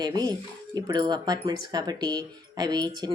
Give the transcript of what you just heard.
ఇప్పుడు అపార్ట్మెంట్స్ కాబట్టి అవి చిన్న.